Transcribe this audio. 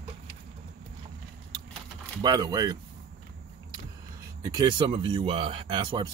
By the way, in case some of you asswipes